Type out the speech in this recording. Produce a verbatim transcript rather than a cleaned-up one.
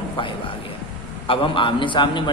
Five आ गया। अब हम आमने सामने।